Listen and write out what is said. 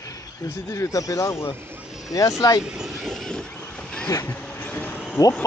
Je me suis dit, je vais taper l'arbre. Et un slide. Hop.